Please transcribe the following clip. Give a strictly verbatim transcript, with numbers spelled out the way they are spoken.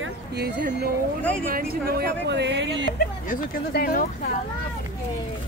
Y yo decía, no, no manches, no voy a poder. Y ¿Y eso qué andas Está enojada porque...